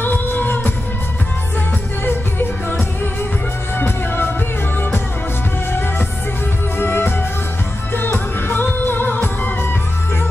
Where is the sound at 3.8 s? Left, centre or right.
Left.